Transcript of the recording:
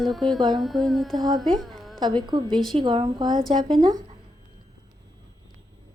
ভালো করে গরম করে নিতে হবে, তবে খুব বেশি গরম করা যাবে না।